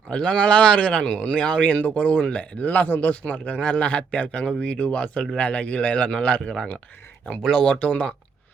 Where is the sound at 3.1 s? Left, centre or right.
Left.